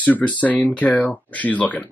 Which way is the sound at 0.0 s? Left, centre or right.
Centre.